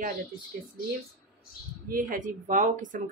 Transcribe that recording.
आ जाती है इसके स्लीव्स। ये है जी वाओ किस्म।